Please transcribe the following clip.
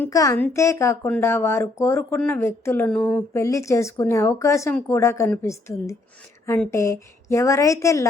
ఇంకా అంతేకాకుండా వారు కోరుకున్న వ్యక్తులను పెళ్లి చేసుకునే అవకాశం కూడా కనిపిస్తుంది. అంటే ఎవరైతే